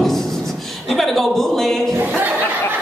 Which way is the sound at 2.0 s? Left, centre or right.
Right.